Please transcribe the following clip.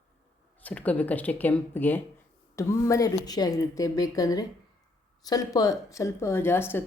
ಸುಟ್ಕೋಬೇಕಷ್ಟೇ ಕೆಂಪಿಗೆ. ತುಂಬಾ ರುಚಿಯಾಗಿರುತ್ತೆ. ಬೇಕಂದರೆ ಸ್ವಲ್ಪ ಸ್ವಲ್ಪ ಜಾಸ್ತಿ.